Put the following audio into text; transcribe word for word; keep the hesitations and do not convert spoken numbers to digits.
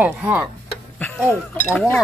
Oh, hot. Oh, my water.